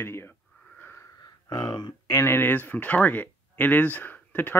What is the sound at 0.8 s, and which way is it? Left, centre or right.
Wheeze, left.